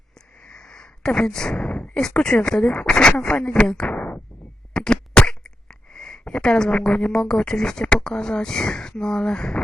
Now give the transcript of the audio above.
Tak więc, jak skoczyłem wtedy, usłyszałem fajny dźwięk. Taki. Ja teraz wam go nie mogę oczywiście pokazać, no ale.